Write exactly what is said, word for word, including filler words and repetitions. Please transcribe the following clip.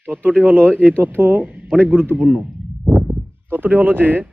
তথ্যটি হলো, এই তথ্য অনেক গুরুত্বপূর্ণ। তথ্যটি হলো যে।